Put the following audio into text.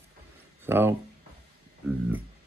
So.